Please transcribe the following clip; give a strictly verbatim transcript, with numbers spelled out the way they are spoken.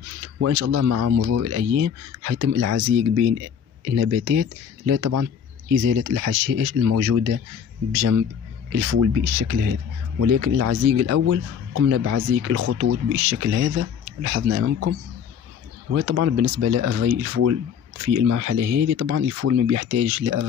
وإن شاء الله مع مرور الأيام حيتم العزيق بين النباتات، لا طبعا إزالة الحشائش الموجودة بجنب الفول بالشكل هذا. ولكن العزيق الأول قمنا بعزيق الخطوط بالشكل هذا، لاحظنا أمامكم. وطبعا بالنسبة للري الفول في المرحلة هذه، طبعا الفول ما بيحتاج.